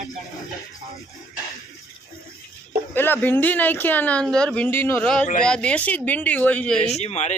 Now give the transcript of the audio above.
પેલા ભીંડી નાખી આના અંદર, ભીંડીનો રસ. જો આ દેશી જ ભીંડી હોય છે ઈ. દેશી મારે.